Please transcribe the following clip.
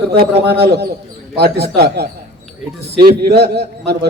భద్రతా ప్రమాణాలు పాటిస్తా it is safe గా మన.